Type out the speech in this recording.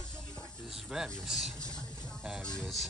There's various areas.